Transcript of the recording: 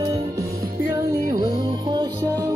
让你闻花香。